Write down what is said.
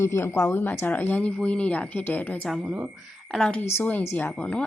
မြေပြင်အကွာဝေးမှာကျတော့အရမ်းကြီးဝေးနေတာဖြစ်တဲ့အတွက်ကြောင့်မို့လို့အဲ့လောက်ထိစိုးရိမ်စရာပေါ့နော်။